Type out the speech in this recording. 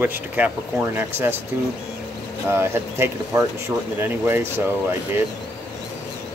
Switched to Capricorn XS tube. I had to take it apart and shorten it anyway, so I did.